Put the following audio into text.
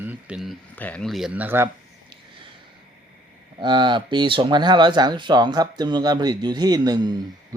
เป็นแผงเหรียญนะครับ ปี 2532 ครับจำนวนการผลิตอยู่ที่